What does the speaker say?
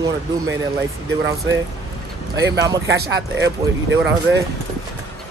Want to do, man, in life. You dig what I'm saying? Hey, man, I'm gonna cash out the airport. You dig what I'm saying?